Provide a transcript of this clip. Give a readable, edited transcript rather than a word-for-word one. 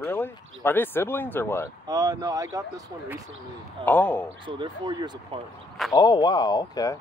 Really? Yeah. Are they siblings or what? No, I got this one recently. Oh. So they're 4 years apart. Oh, wow. Okay.